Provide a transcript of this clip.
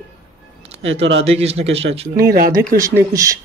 ये तो राधे कृष्ण के स्टैचू है। नहीं, राधे कृष्ण ने कुछ।